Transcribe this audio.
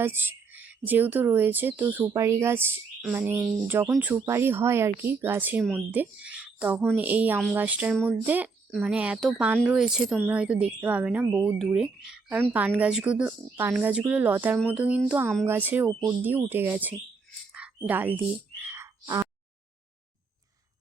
গাছ যেহেতু রয়েছে, তো সুপারি গাছ মানে যখন সুপারি হয় আর কি গাছের মধ্যে, তখন এই আম গাছটার মধ্যে মানে এত পান রয়েছে তোমরা হয়তো দেখতে পাবে না বহু দূরে, কারণ পান গাছগুলো লতার মতো কিন্তু আম গাছের ওপর দিয়ে উঠে গেছে ডাল দিয়ে।